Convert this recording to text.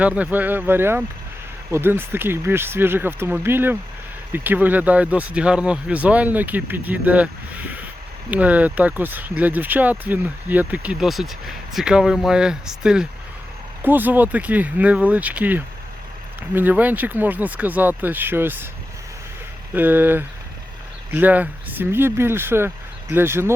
Гарний варіант. Один з таких більш свіжих автомобілів, які виглядають досить гарно візуально, який підійде також для дівчат. Він є такий досить цікавий, має стиль кузова, такий невеличкий мінівенчик, можна сказати, щось для сім'ї більше, для жінок.